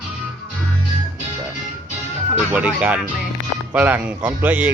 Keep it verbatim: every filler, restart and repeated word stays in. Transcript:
ครับ ผู้บริการ ฝรั่งของตัวเอง